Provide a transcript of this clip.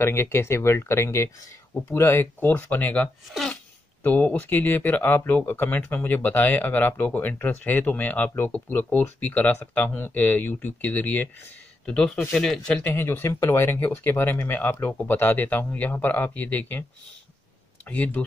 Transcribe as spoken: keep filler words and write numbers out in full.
करेंगे, कैसे वेल्ड करेंगे, वो पूरा एक कोर्स बनेगा। तो उसके लिए फिर आप लोग कमेंट्स में मुझे बताएं, अगर आप लोगों को इंटरेस्ट है तो मैं आप लोगों को पूरा कोर्स भी करा सकता हूँ यूट्यूब के ज़रिए। तो दोस्तों चले चलते हैं, जो सिंपल वायरिंग है उसके बारे में मैं आप लोगों को बता देता हूँ। यहाँ पर आप ये देखें, ये।